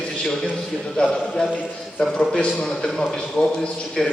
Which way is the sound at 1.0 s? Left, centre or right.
Left.